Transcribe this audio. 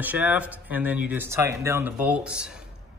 Shaft, and then you just tighten down the bolts.